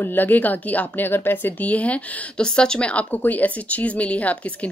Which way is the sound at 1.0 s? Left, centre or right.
Left.